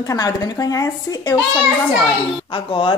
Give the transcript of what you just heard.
No canal ainda não me conhece, eu sou a Lisa Mori. Agora